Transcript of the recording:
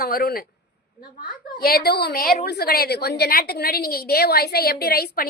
வரும்னு. எதுவுமே ரூல்ஸ் கிடையாது. கொஞ்ச நேரத்துக்கு முன்னாடி நீங்க இதே வாய்ஸை எப்படி ரைஸ் பண்ணி.